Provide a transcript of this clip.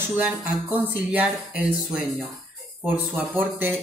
Ayudan a conciliar el sueño por su aporte.